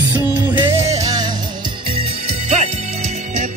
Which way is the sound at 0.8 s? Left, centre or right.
Centre.